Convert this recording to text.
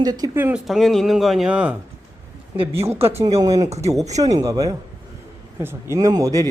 근데 TPMS 당연히 있는 거 아니야. 근데 미국 같은 경우에는 그게 옵션인가 봐요. 그래서 있는 모델이.